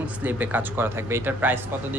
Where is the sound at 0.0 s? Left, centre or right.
Centre.